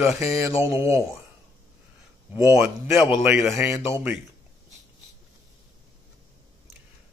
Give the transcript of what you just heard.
A hand on the Warren. Warren never laid a hand on me.